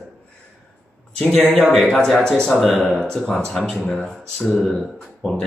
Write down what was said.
今天要给大家介绍的这款产品呢，是我们的。